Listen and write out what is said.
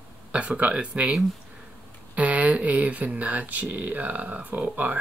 I forgot its name. And a Vinachi full art.